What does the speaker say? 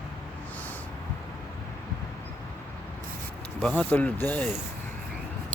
Багато людей.